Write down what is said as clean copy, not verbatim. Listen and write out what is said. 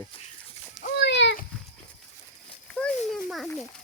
Ой, mami.